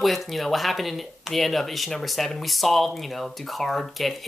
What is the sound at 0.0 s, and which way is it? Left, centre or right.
Speech, centre.